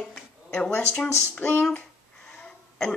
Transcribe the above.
A western skink, an